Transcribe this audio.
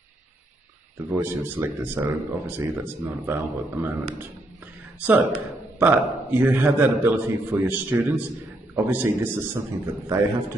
The voice you've selected, so obviously that's not available at the moment. So, but you have that ability for your students. Obviously, this is something that they have to